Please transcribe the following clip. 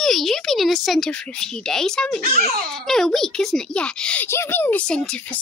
You've been in the centre for a few days, haven't you? No, a week, isn't it? Yeah. You've been in the centre for